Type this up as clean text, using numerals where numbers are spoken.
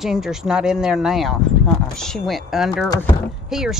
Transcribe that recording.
Ginger's not in there now. Uh-uh. She went under. He or